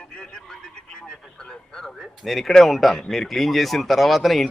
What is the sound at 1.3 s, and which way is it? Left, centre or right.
A man's voice, centre.